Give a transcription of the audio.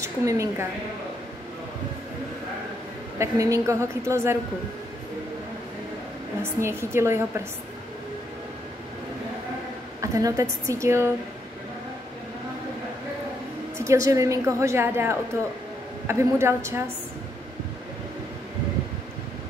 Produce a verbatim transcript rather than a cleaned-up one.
Miminka, tak miminko ho chytlo za ruku. Vlastně chytilo jeho prst. A ten otec cítil, cítil, že miminko ho žádá o to, aby mu dal čas.